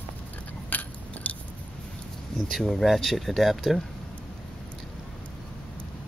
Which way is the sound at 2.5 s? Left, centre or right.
Centre.